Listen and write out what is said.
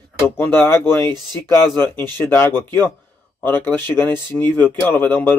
Então quando a água, se caso encher da água aqui, ó, a hora que ela chegar nesse nível aqui, ó, ela vai dar um barulho.